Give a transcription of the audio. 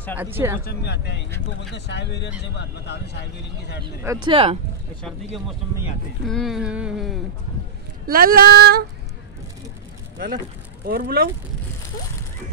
अच्छा। मौसम में आते हैं, इनको बोलते हैं साइबेरियन से बात बता दें, साइबेरियन की साइड में। अच्छा, सर्दी के मौसम में ही आते हैं। लाला लाला और बुलाऊं?